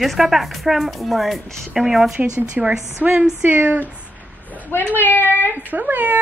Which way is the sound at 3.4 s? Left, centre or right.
Right.